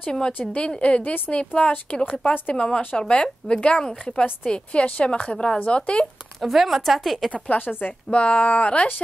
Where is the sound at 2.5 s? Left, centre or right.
Left.